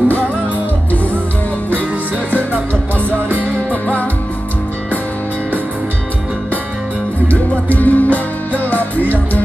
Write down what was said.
Walaupun sejenak lepas dari beban, lewati ruang gelap yang.